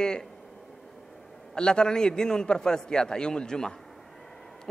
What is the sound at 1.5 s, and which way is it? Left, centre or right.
A man's voice, centre.